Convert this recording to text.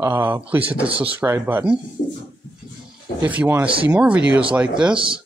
Please hit the subscribe button. If you want to see more videos like this,